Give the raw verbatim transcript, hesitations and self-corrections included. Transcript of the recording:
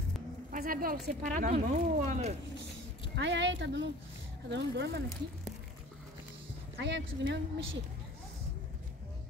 Faz a bola separada. Na mão, Alan. Ai, ai, tá dando, tá dando dor, mano, aqui. Ai, ai, não consigo nem mexer.